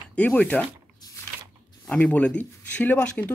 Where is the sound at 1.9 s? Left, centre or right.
Centre.